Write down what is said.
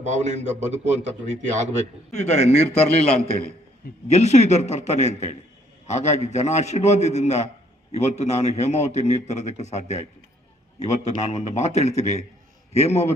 ಭಾವನೆಯಿಂದ ಬದುಕುವಂತ ರೀತಿ ಆಗಬೇಕು. ಇದ್ದಾರೆ ನೀರು ತರಲಿಲ್ಲ ಅಂತೇಳಿ, ಗೆಲ್ಸು ಇದ್ದಾರೆ ತರ್ತಾನೆ ಅಂತೇಳಿ. ಹಾಗಾಗಿ ಜನ ಆಶೀರ್ವಾದದಿಂದ ಇವತ್ತು ನಾನು ಹೇಮಾವತಿ ನೀರು ತರೋದಕ್ಕೆ ಸಾಧ್ಯ ಆಯಿತು. ಇವತ್ತು ನಾನು ಒಂದು ಮಾತು ಹೇಳ್ತೀನಿ, ಹೇಮಾವತಿ.